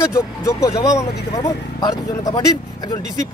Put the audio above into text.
যোগ্য জবাব আমরা দিতে পারবো। ভারতীয় জনতা পার্টির একজন।